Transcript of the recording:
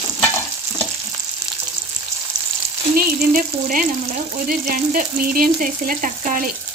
ഇനി ഇതിന്റെ കൂടെ നമ്മൾ ഒരു 2 മീഡിയം സൈസിലെ തക്കാളി.